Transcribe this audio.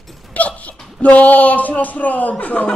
Cazzo! No, sono stronzo!